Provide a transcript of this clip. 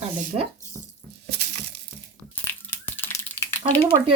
കടുക് പൊട്ടി.